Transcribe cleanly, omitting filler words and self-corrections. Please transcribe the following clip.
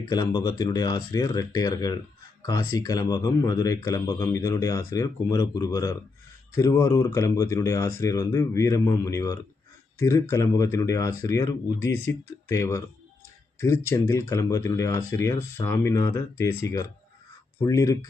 கலம்பகத்தினுடைய ஆசிரியர் இரட்டையர்கள். காசி கலம்பகம், மதுரை கலம்பகம் இதனுடைய ஆசிரியர் குமரகுருபரர். திருவாரூர் கலம்பகத்தினுடைய ஆசிரியர் வீரமாமுனிவர். திருக்கலம்பகத்தினுடைய ஆசிரியர் உதிசித் தேவர். திருச்செந்தில் கலம்பகத்தினுடைய ஆசிரியர் சாமிநாத தேசிகர். புள்ளிருக்கு.